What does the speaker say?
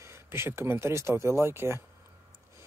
Пишіть коментарі, ставте лайки.